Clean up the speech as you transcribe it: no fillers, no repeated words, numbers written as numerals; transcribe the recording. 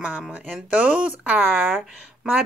Mama. And those are my